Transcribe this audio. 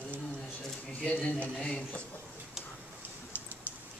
And I said, you're getting in their names.